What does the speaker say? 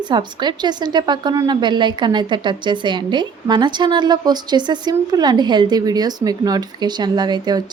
Subscribe చేస్తుంటే పక్కనున్న bell icon అయితే టచ్ చేసేయండి. మన ఛానల్లో పోస్ట్ చేసే simple and healthy videos మీకు నోటిఫికేషన్ లాగా అయితే.